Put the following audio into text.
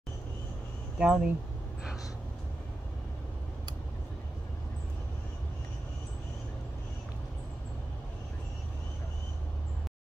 Downy.